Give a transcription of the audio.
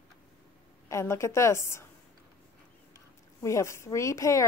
And look at this. We have three pairs.